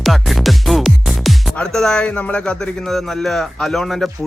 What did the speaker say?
അടുത്തതായി നമ്മളെ കാത്തിരിക്കുന്നത് നല്ല അലോണന്റെ.